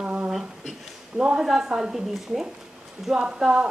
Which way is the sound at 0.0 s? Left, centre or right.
Right.